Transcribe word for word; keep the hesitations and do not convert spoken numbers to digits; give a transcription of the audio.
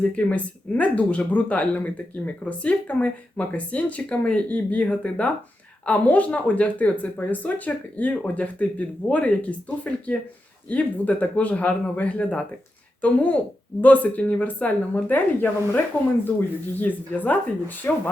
Якимись не дуже брутальними такими кросівками, макасінчиками і бігати. Да? А можна одягти оцей поясочок і одягти підбори, якісь туфельки, і буде також гарно виглядати. Тому досить універсальна модель, я вам рекомендую її зв'язати, якщо вам.